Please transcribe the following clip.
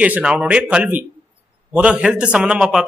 அவனுடைய கல்வி. முதல் ஹெல்த் சம்பந்தமா.